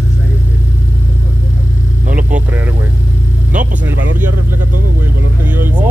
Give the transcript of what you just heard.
No lo puedo creer, güey. No, pues en el valor ya refleja todo, güey. El valor que dio el...